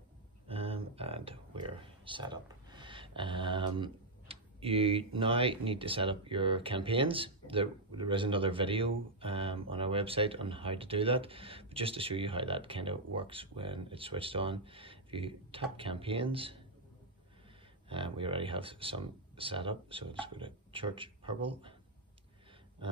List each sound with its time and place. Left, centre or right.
0.5 s speech: centre
17.8 s speech: centre